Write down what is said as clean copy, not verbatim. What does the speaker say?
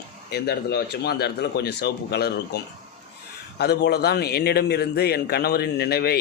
எந்த இடத்துல வச்சோமோ அந்த இடத்துல கொஞ்சம் சிவப்பு கலர் இருக்கும். அதுபோல தான் என்னிடம் இருந்து என் கணவரின் நினைவை.